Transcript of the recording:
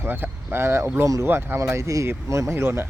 มาอบรมหรือว่าทำอะไรที่มหิดลอะ